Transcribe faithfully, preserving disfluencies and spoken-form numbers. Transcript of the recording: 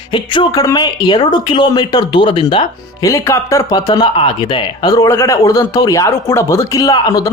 ಹೆಚ್ಚು ಕಡಿಮೆ ಎರಡು ಕಿಲೋಮೀಟರ್ ದೂರದಿಂದ ಹೆಲಿಕಾಪ್ಟರ್ ಪತನ ಆಗಿದೆ. ಅದರ ಒಳಗಡೆ ಉಳಿದಂಥವ್ರು ಯಾರು ಕೂಡ ಬದುಕಿಲ್ಲ ಅನ್ನೋದನ್ನ.